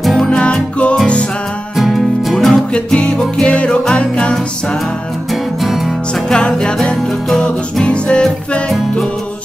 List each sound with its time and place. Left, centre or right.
0.0 s music: centre
0.3 s music: left
1.8 s music: centre
2.5 s music: centre
5.3 s music: centre
6.2 s music: centre